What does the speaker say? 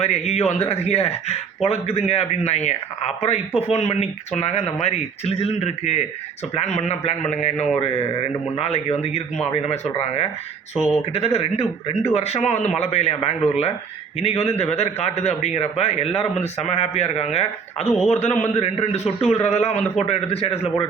மாதிரி ஐயோ வந்துடாதீங்க பொழக்குதுங்க அப்படின்னாங்க. அப்புறம் இப்போ ஃபோன் பண்ணி சொன்னாங்க, அந்த மாதிரி சில்லு சில்லுன்னு இருக்குது, ஸோ பிளான் பண்ணால் பிளான் பண்ணுங்கள், இன்னும் ஒரு 2-3 நாளைக்கு வந்து இருக்குமா அப்படின்ற மாதிரி சொல்கிறாங்க. ஸோ கிட்டத்தட்ட ரெண்டு வருஷமாக வந்து மழை பெய்யலையா பெங்களூரில். இன்றைக்கி வந்து இந்த வெதர் காட்டுது அப்படிங்கிறப்ப எல்லாரும் வந்து செம ஹாப்பியாக இருக்காங்க. அதுவும் ஒவ்வொருத்தனும் வந்து ரெண்டு ரெண்டு சொட்டு விழுறதெல்லாம் வந்து ஃபோட்டோ எடுத்து ஸ்டேட்டஸில் போட்டு.